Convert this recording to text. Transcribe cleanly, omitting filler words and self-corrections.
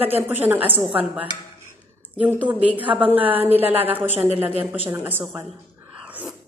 Nilagyan ko siya ng asukal ba? Yung tubig, habang nilalaga ko siya, nilagyan ko siya ng asukal.